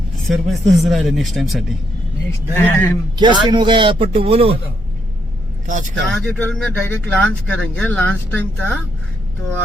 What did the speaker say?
Surprise तसंच राहिलं next time साठी. क्या सीन हो गया पट्टू, बोलो ताज का. ताज होटल में डायरेक्ट लंच करेंगे, लंच टाइम था तो।